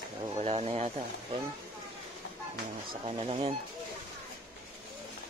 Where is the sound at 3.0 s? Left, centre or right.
Right.